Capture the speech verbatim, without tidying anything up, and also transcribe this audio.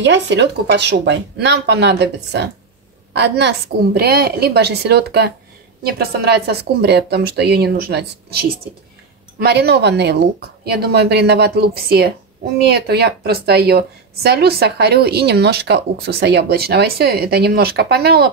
Я селедку под шубой. Нам понадобится одна скумбрия, либо же селедка. Мне просто нравится скумбрия, потому что ее не нужно чистить. Маринованный лук. Я думаю, мариновать лук все умеют. Я просто ее солю, сахарю и немножко уксуса яблочного. И все это немножко помяла.